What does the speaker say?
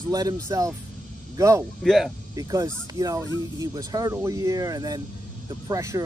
Let himself go. Yeah. Because, you know, he was hurt all year, and then the pressure.